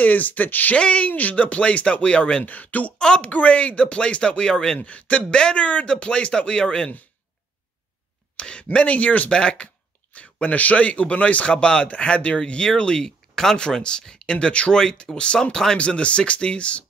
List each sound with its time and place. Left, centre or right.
0.0 s speech: left
0.7 s speech: left
2.4 s speech: left
3.2 s speech: left; by 4.7 s centre
4.7 s speech: left
5.2 s speech: left
8.4 s speech: left
9.3 s speech: left
10.1 s speech: left
13.3 s speech: centre
15.8 s speech: left